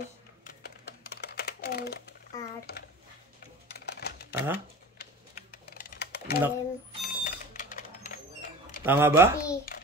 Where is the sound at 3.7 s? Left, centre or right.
Left.